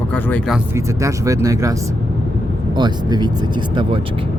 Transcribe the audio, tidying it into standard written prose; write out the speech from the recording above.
Покажу якраз звідси теж видно якраз. Ось, дивіться, ті ставочки.